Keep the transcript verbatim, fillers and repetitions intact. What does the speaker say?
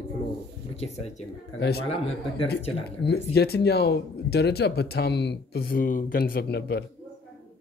Floor ኡ ብሎኬት ሳይጀመር ከዛ በኋላ መበደር ትችላለህ። የትኛው ደረጃ በጣም ብዙ ገንዘብ ነበር?